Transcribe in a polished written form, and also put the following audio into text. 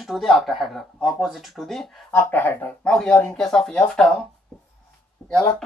To the octahedral, opposite to the octahedral. Now here in case of F term, electron.